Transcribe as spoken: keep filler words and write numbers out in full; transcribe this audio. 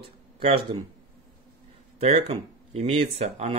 Каждым треком имеется